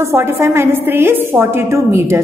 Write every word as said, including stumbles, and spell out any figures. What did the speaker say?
So forty-five minus three is forty-two meters.